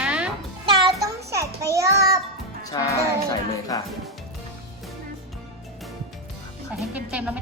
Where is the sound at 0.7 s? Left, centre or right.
Centre.